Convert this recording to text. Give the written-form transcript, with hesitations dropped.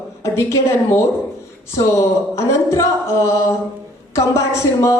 A decade and more. So ಅನಂತರ come back cinema.